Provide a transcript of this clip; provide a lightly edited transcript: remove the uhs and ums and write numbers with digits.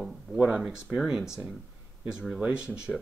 What I'm experiencing is relationship.